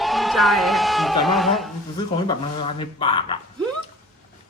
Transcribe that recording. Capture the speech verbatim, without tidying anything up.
ดีใจ ดีใจมากเพราะมันซี่โครงที่แบบมันละลายในปากอ่ะ